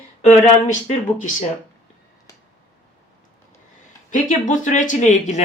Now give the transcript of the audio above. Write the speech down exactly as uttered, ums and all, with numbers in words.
öğrenmiştir bu kişi. Peki bu süreç ile ilgili.